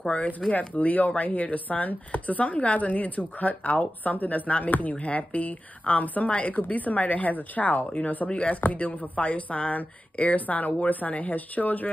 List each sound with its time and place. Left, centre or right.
0.5 s speech: left
8.3 s speech: left